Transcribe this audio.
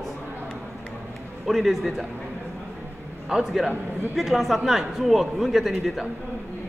Olden days data. All together. If you pick Landsat 9, it won't work. You won't get any data.